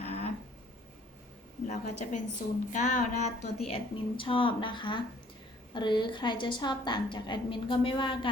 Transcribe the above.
เราก็จะเป็น 09 นะคะตัวที่แอดมินชอบนะคะ หรือใครจะชอบต่างจากแอดมินก็ไม่ว่ากัน